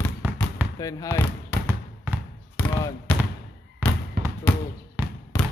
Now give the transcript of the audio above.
10 high. 1, 2.